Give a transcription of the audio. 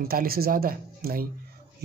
45 से ज़्यादा है? नहीं।